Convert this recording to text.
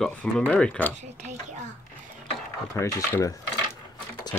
Got from America. Should I take it off? Okay, just going to take